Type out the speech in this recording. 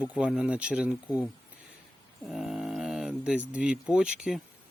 Буквально на черенку десь дві почки.